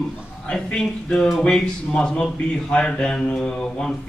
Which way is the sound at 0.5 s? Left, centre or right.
Centre.